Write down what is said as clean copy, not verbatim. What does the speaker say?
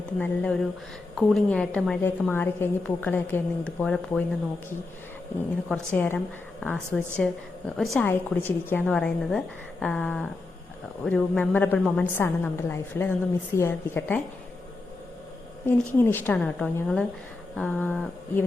നല്ലൊരു കൂളിംഗ് ആയിട്ട് മഴയൊക്കെ മാറിക്കഴിഞ്ഞ് പൂക്കളെയൊക്കെ ഒന്ന് ഇതുപോലെ പോയി ഒന്ന് നോക്കി ഇങ്ങനെ കുറച്ച് നേരം ആസ്വദിച്ച് ഒരു ചായ കുടിച്ചിരിക്കുക എന്ന് പറയുന്നത് ഒരു മെമ്മറബിൾ മൊമെൻറ്റ്സാണ് നമ്മുടെ ലൈഫിൽ. അതൊന്നും മിസ് ചെയ്യാതിരിക്കട്ടെ. എനിക്കിങ്ങനെ ഇഷ്ടമാണ് കേട്ടോ. ഞങ്ങൾ.